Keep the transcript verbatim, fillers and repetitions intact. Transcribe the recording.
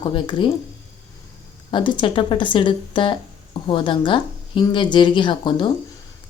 ಹಾಕೋಬೇಕ್ರಿ. ಅದು ಚಟಪಟ ಸಿಡುತ್ತಾ ಹೋದಂಗೆ ಹಿಂಗೆ ಜೀರಿಗೆ ಹಾಕೊಂಡು.